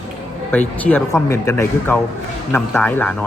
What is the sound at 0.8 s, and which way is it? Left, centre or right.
Speech, centre.